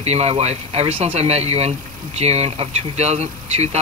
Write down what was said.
Be my wife. Ever since I met you in June of 2000.